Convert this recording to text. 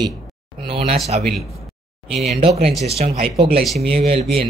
known as Avil. In endocrine system, hypoglycemia will be